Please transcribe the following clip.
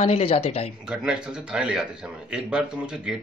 थाने ले जाते टाइम? घटनास्थल से थाने ले जाते समय एक बार तो मुझे गेट।